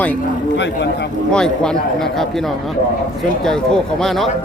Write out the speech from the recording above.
ไม่ควรครับ ห้อยขวัญนะครับพี่น้องเนาะสนใจโทรเข้ามาเนาะ